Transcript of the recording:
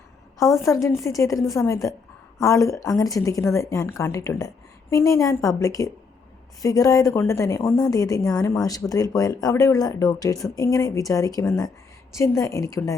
House surgency ചെയ്തിരുന്ന സമയത്ത് ആളുകൾ അങ്ങനെ ചിന്തിക്കുന്നത് ഞാൻ കണ്ടിട്ടുണ്ട്. പിന്നെ ഞാൻ പബ്ലിക് ഫിഗറായത് കൊണ്ട് തന്നെ 1-ാം തീയതി ഞാനും ആശുപത്രിയിൽ പോയാൽ അവിടെയുള്ള ഡോക്ടേഴ്സും ഇങ്ങനെ വിചാരിക്കുമെന്ന ചിന്ത എനിക്കുണ്ടായിരുന്നു.